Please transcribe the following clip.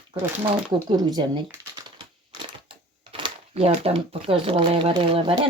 Крохмал кукурудзяний. Я там показувала, я варила вареники.